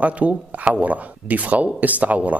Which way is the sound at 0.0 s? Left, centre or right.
Right.